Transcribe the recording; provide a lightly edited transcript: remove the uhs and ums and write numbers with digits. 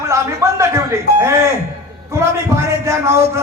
आम्ही बंद ठेवले. ए, तुला मी पाण्यातल्या नावाचं.